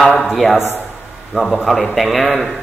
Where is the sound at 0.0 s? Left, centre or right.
Centre.